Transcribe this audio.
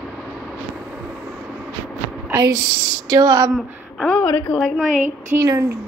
I still am. I'm about to collect my 1800.